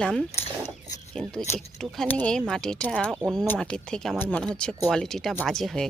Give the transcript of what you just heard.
কিন্তু একটুখানি মাটিটা অন্য মাটির থেকে আমার মনে হচ্ছে কোয়ালিটিটা বাজে হয়ে।